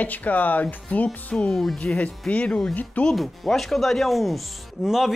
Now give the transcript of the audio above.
De fluxo, de respiro, de tudo. Eu acho que eu daria uns 9.